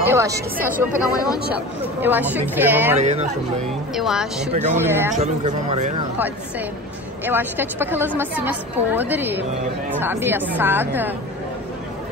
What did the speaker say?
Eu acho que sim, acho que vou pegar um limoncello. Eu acho que Tem crema é. Amarena também. Eu acho Vamos pegar um que é. limoncello e um crema amarena? Pode ser. Eu acho que é tipo aquelas massinhas podres, sabe? Assada.